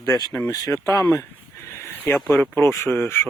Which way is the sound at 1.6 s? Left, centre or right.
Left.